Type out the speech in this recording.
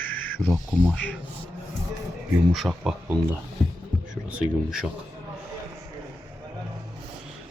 Şura kumaş. Yumuşak bak bunda. Şurası yumuşak.